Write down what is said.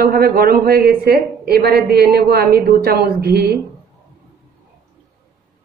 ভালোভাবে গরম হয়ে গেছে। এবারে দিয়ে নেব আমি 2 চামচ ঘি।